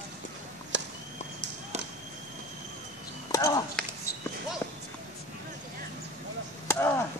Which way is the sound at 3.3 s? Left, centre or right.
Centre.